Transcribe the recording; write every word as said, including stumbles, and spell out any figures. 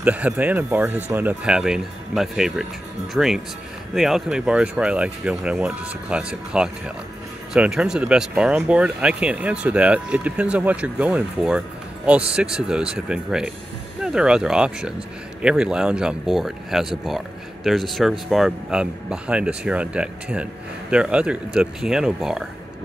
The Havana Bar has wound up having my favorite drinks. And the Alchemy Bar is where I like to go when I want just a classic cocktail. So in terms of the best bar on board, I can't answer that. It depends on what you're going for. All six of those have been great. Now there are other options. Every lounge on board has a bar. There's a service bar um, behind us here on deck ten. There are other, the piano bar.